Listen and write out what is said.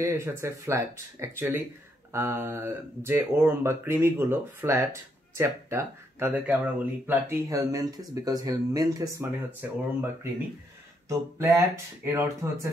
এসেছে flat. Actually যে warm বা কৃমিগুলো ফ্ল্যাট, চ্যাপ্টা, তাদেরকে আমরা বলি প্লাটি helminthes, because helminthes মানে হচ্ছে ওর্ম বা কৃমি। তো প্ল্যাট এর অর্থ হচ্ছে